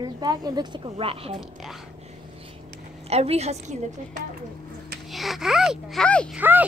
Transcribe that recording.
Back, it looks like a rat head. Yeah. Every husky looks like that. Hi, hi, hi.